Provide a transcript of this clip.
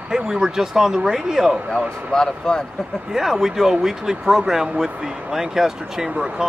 Hey, we were just on the radio. That was a lot of fun. Yeah, we do a weekly program with the Lancaster Chamber of